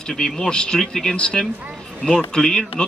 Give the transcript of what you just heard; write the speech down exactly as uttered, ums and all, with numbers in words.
To be more strict against them, more clear, not.